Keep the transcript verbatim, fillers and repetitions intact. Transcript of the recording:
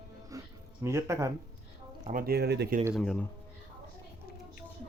নিজেরটা খান, আমার দিয়ে খালি দেখিয়ে রেখেছেন কেন?